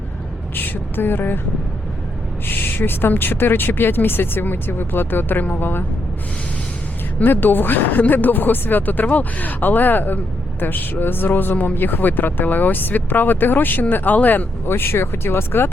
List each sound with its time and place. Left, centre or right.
0.5 s speech: left
2.5 s a woman's voice: left
7.2 s speech: left